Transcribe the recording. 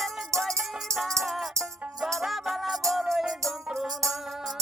গয়না, বালা বালা বড়ই যন্ত্রণা।